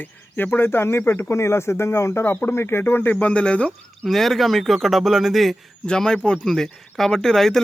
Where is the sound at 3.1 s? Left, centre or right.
Centre.